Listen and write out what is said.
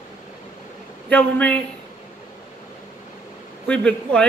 जब हमें कोई।